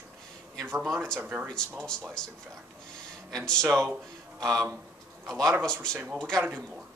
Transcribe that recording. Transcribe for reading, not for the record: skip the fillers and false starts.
In Vermont, it's a very small slice, in fact. And so a lot of us were saying, well, we got to do more.